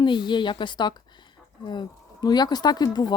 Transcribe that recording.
Є, якось так. Ну, якось так відбувається.